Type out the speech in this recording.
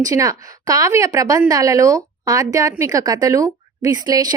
కావ్య ప్రబంధాలలో ఆధ్యాత్మిక కథలు, విశ్లేషణ.